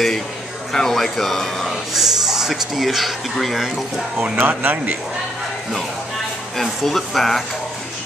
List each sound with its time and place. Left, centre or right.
0.7 s speech: centre
2.0 s speech: centre
4.4 s speech: right
6.5 s speech: centre